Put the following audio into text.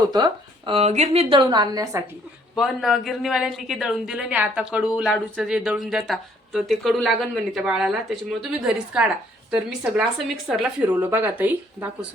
होतं गिरणीत दळून आणण्यासाठी, पण गिरणीवाल्यांनी की दळून दिलं नाही. आता कडू लाडूचं जे दळून देता तर ते कडू लागन म्हणे त्या बाळाला, त्याच्यामुळे तुम्ही घरीच काढा. तर मी सगळं असं मिक्सरला फिरवलं बघा ताई, दाखव.